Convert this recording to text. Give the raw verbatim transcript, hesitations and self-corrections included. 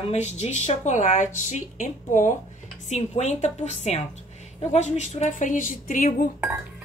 De chocolate em pó, cinquenta por cento. Eu gosto de misturar farinha de trigo.